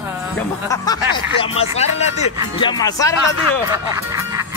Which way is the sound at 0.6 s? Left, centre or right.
Centre.